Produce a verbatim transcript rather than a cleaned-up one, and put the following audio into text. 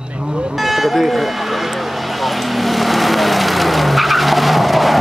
Que te dije.